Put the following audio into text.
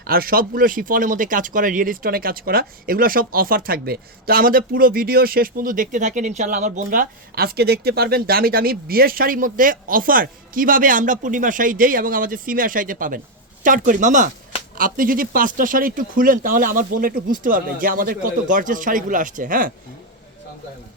আর সবগুলো শিফনের মধ্যে কাজ করা, রিয়েল স্টোনে কাজ করা, এগুলো সব অফার থাকবে। তো আমাদের পুরো ভিডিও শেষ পর্যন্ত দেখতে থাকেন ইনশাল্লাহ। আমার বোনরা আজকে দেখতে পারবেন দামি দামি বিয়ের শাড়ির মধ্যে অফার, কিভাবে আমরা পূর্ণিমা শাড়ি দেই এবং আমাদের সিমিয়া শাড়িতে পাবেন। স্টার্ট করি মামা, আপনি যদি পাঁচটা শাড়ি একটু খুলেন তাহলে আমার বোন একটু বুঝতে পারবে যে আমাদের কত গর্জেস শাড়িগুলো আসছে। হ্যাঁ।